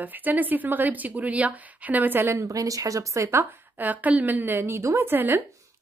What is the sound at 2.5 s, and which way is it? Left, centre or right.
Speech, right.